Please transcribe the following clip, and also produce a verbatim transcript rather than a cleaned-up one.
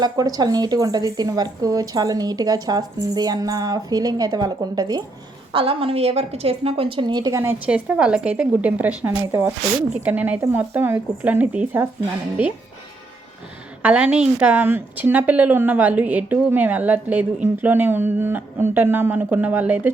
వాళ్ళకి కూడా చాలా నీట్గా ఉంటుంది, తిన వర్క్ చాలా నీట్గా చేస్తుంది అన్న ఫీలింగ్ అయితే వాళ్ళకు ఉంటుంది. అలా మనం ఏ వర్క్ చేసినా కొంచెం నీట్గానే చేస్తే వాళ్ళకైతే గుడ్ ఇంప్రెషన్ అనేది వస్తుంది. ఇంక ఇక్కడ నేనైతే మొత్తం అవి కుట్లన్నీ తీసేస్తున్నానండి. అలానే ఇంకా చిన్నపిల్లలు ఉన్న వాళ్ళు ఎటు మేము వెళ్ళట్లేదు, ఇంట్లోనే ఉన్న ఉంటున్నాం అనుకున్న వాళ్ళైతే.